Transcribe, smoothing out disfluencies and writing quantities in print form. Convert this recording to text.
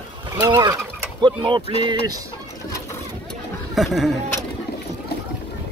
More. Put more, please.